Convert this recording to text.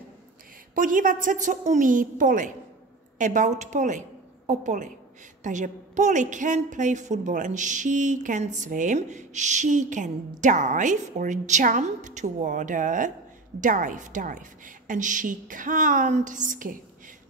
Podívat se, co umí Polly. About Polly. O Polly. Takže Polly can play football and she can swim. She can dive or jump to water. Dive, dive. And she can't ski.